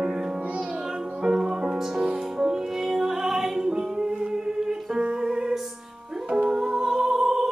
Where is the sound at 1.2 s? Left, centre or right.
Centre.